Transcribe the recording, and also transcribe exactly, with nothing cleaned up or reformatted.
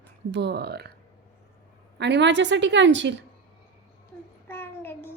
बर, आणि माझ्यासाठी काय आणशील? बांगडी.